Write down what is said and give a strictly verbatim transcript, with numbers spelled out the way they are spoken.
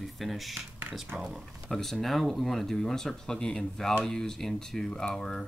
We finish this problem. Okay, so now what we want to do, we want to start plugging in values into our